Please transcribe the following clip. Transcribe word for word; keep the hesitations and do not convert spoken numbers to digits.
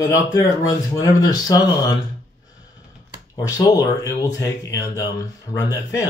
But out there it runs whenever there's sun on or solar, it will take and um, run that fan.